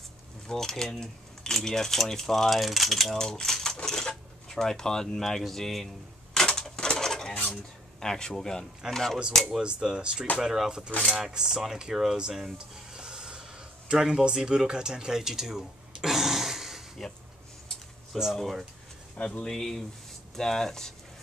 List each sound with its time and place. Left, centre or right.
0.5 s speech: centre
6.3 s a sound: centre
6.8 s bird: centre
8.0 s speech: centre
9.6 s speech: centre
12.5 s a sound: centre
14.2 s speech: centre
18.3 s speech: centre
19.1 s speech: left
19.4 s speech: centre